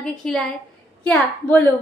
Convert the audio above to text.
के खिलाए, क्या बोलो।